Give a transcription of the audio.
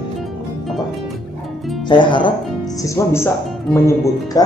Apa? Saya harap siswa bisa menyebutkan.